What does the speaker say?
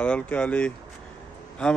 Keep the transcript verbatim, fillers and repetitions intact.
Tarelkali.